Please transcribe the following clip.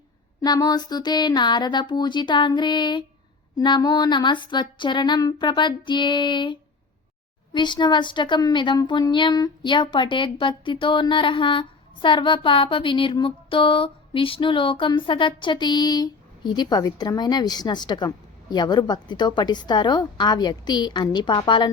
నమోస్తుతే నారద పూజితాంగ్రే నమో నమస్త్వచ్చరణం ప్రపద్యే. విష్ణవష్టకం ఇదం పుణ్యం యః పఠేద్భక్తితో నరః సర్వపాప వినిర్ముక్తో విష్ణులోకం సగచ్చతి. ఇది పవిత్రమైన విష్ణష్టకం. ఎవరు భక్తితో పఠిస్తారో ఆ వ్యక్తి అన్ని పాపాల